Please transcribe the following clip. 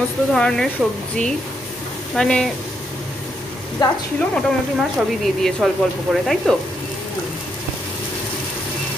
সমস্ত ধরনের সবজি, মানে যা ছিল মোটামুটি মা সবই দিয়ে দিয়েছে অল্প অল্প করে, তাই তো?